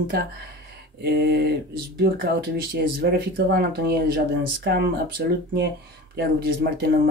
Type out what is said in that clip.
Zbiórka oczywiście jest zweryfikowana, to nie jest żaden scam, absolutnie. Ja również z Martyną.